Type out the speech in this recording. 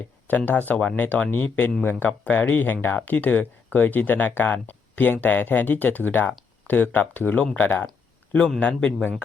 จันทาสวรรค์ในตอนนี้เป็นเหมือนกับแฟรี่แห่งดาบที่เธอเคยจินตนาการ เพียงแต่แทนที่จะถือดาบ เธอกลับถือร่มกระดาษ ร่มนั้นเป็นเหมือน